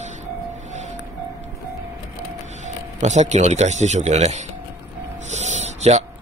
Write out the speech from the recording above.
まあ、さっきの折り返しでしょうけどね。じゃあ。